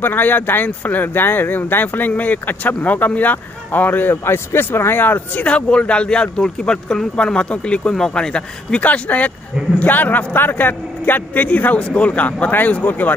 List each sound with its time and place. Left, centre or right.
0.0 s speech: left